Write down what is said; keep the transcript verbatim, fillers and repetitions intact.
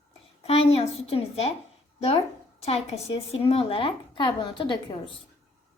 Kaynayan sütümüze dört çay kaşığı silme olarak karbonatı döküyoruz.